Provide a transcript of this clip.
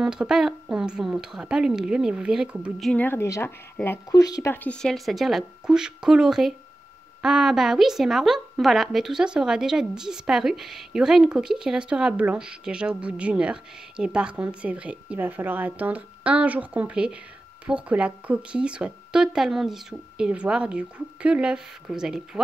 On ne vous montrera pas le milieu, mais vous verrez qu'au bout d'une heure déjà, la couche superficielle, c'est-à-dire la couche colorée, ah bah oui, c'est marron, voilà, mais tout ça, ça aura déjà disparu. Il y aura une coquille qui restera blanche déjà au bout d'une heure. Et par contre, c'est vrai, il va falloir attendre un jour complet pour que la coquille soit totalement dissoute et voir du coup que l'œuf que vous allez pouvoir.